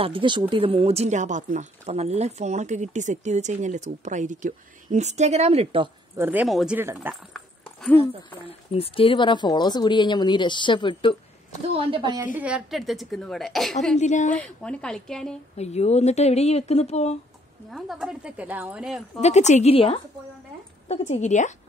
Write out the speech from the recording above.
അധികം ഷൂട്ട് ചെയ്ത് മോജിന്റെ ആ ഭാഗത്തുനിന്നാ. അപ്പൊ നല്ല ഫോണൊക്കെ കിട്ടി സെറ്റ് ചെയ്ത് വെച്ച് കഴിഞ്ഞാലേ സൂപ്പർ ആയിരിക്കും. ഇൻസ്റ്റാഗ്രാമിലിട്ടോ, വെറുതെ മോജിലിടണ്ട. ഇൻസ്റ്റയിൽ പറ ഫോളോവേഴ്സ് കൂടി കഴിഞ്ഞാൽ നീ രക്ഷപ്പെട്ടു. ഇത് ഓന്റെ പണി. രണ്ട് ഷർട്ട് എടുത്ത് വെച്ചിരിക്കുന്നു ഇവിടെ. അതെന്തിനാ? ഓന് കളിക്കാന്. അയ്യോ, എന്നിട്ട് എവിടെ ഈ വെക്കുന്നിപ്പോ? ഞാൻ അവിടെ എടുത്തേക്കല്ല ഓനെ. ഇതൊക്കെ ചെകിരിയാ? ഇതൊക്കെ ചെകിരിയാ?